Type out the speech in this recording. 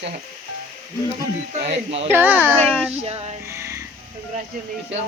Kahit maulan. Yan. Congratulations.